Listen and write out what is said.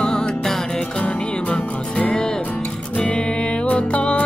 誰かに任せ、目を閉